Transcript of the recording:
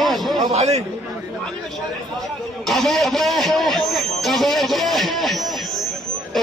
أبو علي. قضيتنا.